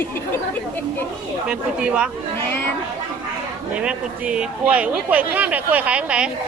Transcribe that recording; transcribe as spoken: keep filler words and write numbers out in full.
แมงกุจีวะ แม่น นี่แมงกุจีกล้วยอุ้ยกล้วยงามเลยกล้วยขายยังไง